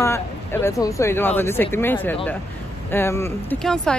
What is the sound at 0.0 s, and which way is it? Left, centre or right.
Speech, centre.